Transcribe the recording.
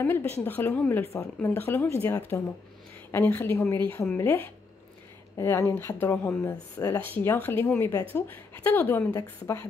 باش ندخلوهم للفرن، ما ندخلوهمش directement، يعني نخليهم يريحوا مليح، يعني نحضروهم العشية نخليهم يباتوا حتى الغدوه من داك الصباح.